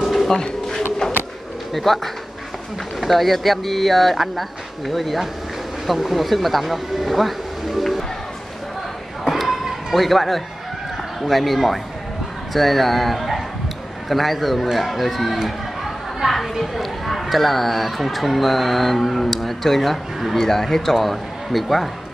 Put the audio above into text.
Thôi, mệt quá. Giờ giờ tem đi ăn đã, nghỉ ngơi gì đã. Không có sức mà tắm đâu, mệt quá. Ok các bạn ơi, một ngày mệt mỏi. Giờ này là gần 2 giờ mọi người ạ. Giờ thì chắc là không chơi nữa, bởi vì là hết trò, mệt quá.